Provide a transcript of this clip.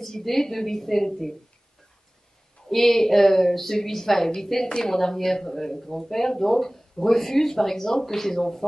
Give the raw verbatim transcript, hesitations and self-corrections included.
Idées de Vicente. Et euh, celui, enfin, Vicente, mon arrière-grand-père, donc, refuse par exemple que ses enfants